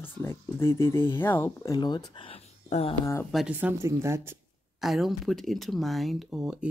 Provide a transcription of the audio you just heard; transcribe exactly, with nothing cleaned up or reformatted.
Like they, they, they help a lot, uh, but it's something that I don't put into mind or.